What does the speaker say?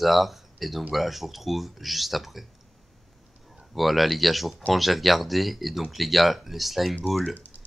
Et donc voilà, je vous retrouve juste après. Voilà les gars, je vous reprends, j'ai regardé. Et donc les gars, les slime balls.